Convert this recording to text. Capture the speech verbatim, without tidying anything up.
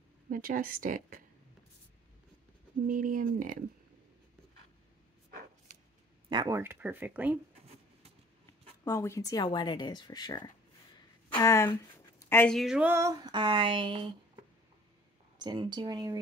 Majestic medium nib. That worked perfectly. Well, we can see how wet it is for sure. Um, as usual, I didn't do any